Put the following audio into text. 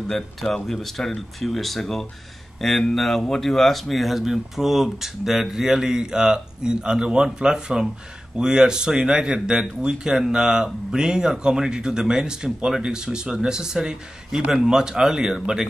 That we have started a few years ago, and what you asked me has been proved that really under one platform we are so united that we can bring our community to the mainstream politics, which was necessary even much earlier. But